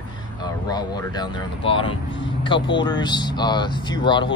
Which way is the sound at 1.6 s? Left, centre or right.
Centre.